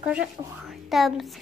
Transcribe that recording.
Там.